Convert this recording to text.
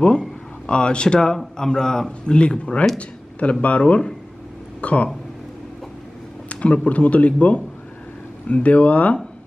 সেটা আমরা লিখব, রাইট? তাহলে 12-র খ আমরা প্রথমত লিখব দেওয়া।